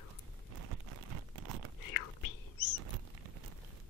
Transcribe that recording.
Feel peace.